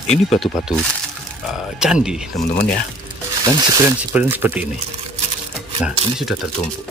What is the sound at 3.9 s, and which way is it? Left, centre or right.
Speech, centre.